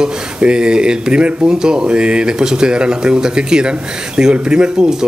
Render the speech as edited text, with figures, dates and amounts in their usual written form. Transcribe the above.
El primer punto, después ustedes harán las preguntas que quieran, digo, el primer punto.